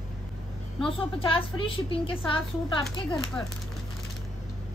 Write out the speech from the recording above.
950 free shipping के साथ suit आपके घर पर।